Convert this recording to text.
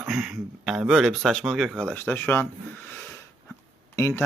Yani böyle bir saçmalık yok arkadaşlar. Şu an.